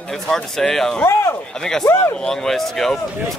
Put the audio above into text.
It's hard to say. I think I still have a long ways to go.